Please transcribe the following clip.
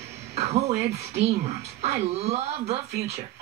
Co-ed steam rooms. I love the future.